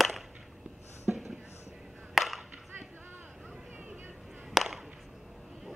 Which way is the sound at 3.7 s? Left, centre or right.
Right.